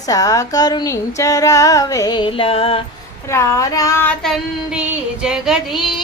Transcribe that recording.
కరుణించరావేళ. రారా తండ్రి జగదీ.